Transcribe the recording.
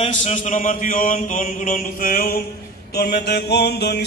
Έσες των αμαρτιών των δούλων του Θεού, των μετεχόντων.